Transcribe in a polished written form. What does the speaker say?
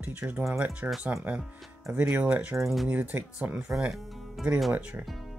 Teacher's doing a lecture or something, a video lecture, and you need to take something from that video lecture.